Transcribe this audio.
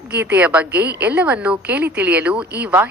ಗೀತೆಯ ಬಗ್ಗೆ ಎಲ್ಲವನ್ನೂ ಕೇಳಿ ತಿಳಿಯಲು ಈ.